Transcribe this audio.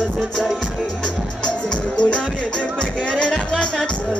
Nze nkulabye nemmekerera nga.